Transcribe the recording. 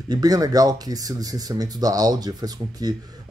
E bem legal que esse licenciamento da Audi faz com que